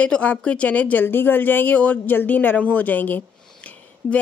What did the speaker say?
तो आपके चने जल्दी गल जाएंगे और जल्दी नरम हो जाएंगे।